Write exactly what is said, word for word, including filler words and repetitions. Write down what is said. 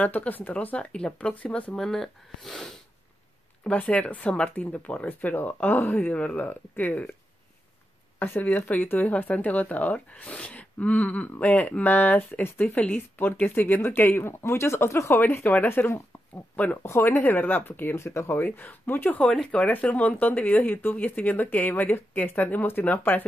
Toca Santa Rosa y la próxima semana va a ser San Martín de Porres, pero ay, de verdad, que hacer videos para YouTube es bastante agotador. Mm, eh, más estoy feliz porque estoy viendo que hay muchos otros jóvenes que van a hacer, un, bueno, jóvenes de verdad, porque yo no soy tan joven, muchos jóvenes que van a hacer un montón de videos de YouTube y estoy viendo que hay varios que están emocionados para hacer.